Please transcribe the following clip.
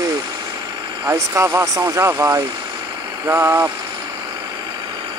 A escavação já vai. Já.